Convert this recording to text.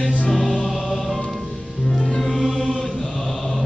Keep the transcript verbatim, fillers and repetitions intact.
Through the